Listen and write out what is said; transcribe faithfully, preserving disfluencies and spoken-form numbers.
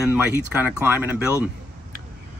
And my heat's kind of climbing and building.